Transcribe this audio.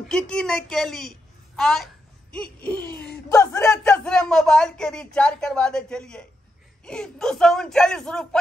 की की नहीं केली। आ दोसरे तेसरे मोबाइल के रिचार्ज करवा दे छलिए, 239 रुपया।